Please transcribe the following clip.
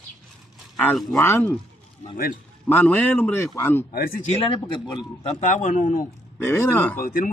Al Juan. Manuel. Manuel, hombre, Juan. A ver si chilan, porque por tanta agua no. De veras. Cuando tiene.